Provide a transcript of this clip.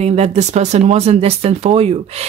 That this person wasn't destined for you.